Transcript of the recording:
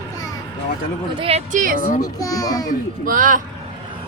কোথায় যাচ্ছিস? বাহ।